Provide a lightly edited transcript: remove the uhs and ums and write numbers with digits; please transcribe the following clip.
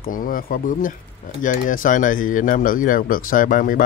Cũng khóa bướm nhé. Dây size này thì nam nữ đều được, size 33.